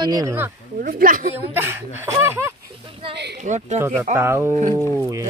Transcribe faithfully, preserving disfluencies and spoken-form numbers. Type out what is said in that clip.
Cho ta tao.